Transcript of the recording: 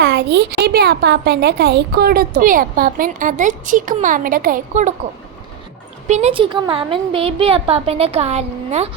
Sari baby അപ്പാപ്പന്റെ കൈ കൊടുത്തു. Baby അപ്പാപ്പൻ അത് ചിക്കുമാമയുടെ കൈ കൊടുക്കും. പിന്നെ ചിക്കുമാമൻ ബേബി അപ്പാപ്പന്റെ കാലിൽ നിന്ന്.